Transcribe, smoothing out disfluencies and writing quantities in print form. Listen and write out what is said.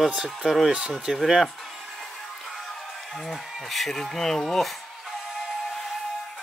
22 сентября. Очередной улов.